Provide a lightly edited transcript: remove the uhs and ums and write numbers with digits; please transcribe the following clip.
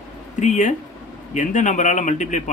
3யை எந்த நம்பரால் மல்டிப்ளை.